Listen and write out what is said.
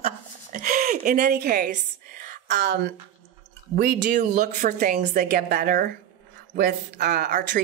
In any case, we do look for things that get better with our tree.